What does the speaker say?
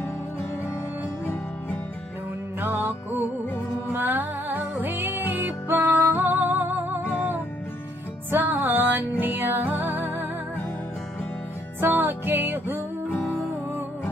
Hnub no kuv mam li paub txoj niam txoj kev hlub.